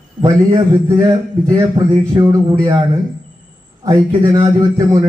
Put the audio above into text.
വലിയ വിജയപ്രതീക്ഷയോടുകൂടിയാണ് ഐക്യജനാധിപത്യ മുന്നണി.